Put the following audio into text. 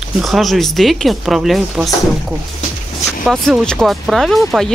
Нахожусь в деке, отправляю посылку. Посылочку отправила, поеду.